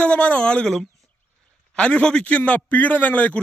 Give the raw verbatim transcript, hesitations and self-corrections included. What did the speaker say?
ശതമാനം ആളുകളും അനുഭവിക്കുന്ന പീഡനങ്ങളെക്കുറിച്ച്.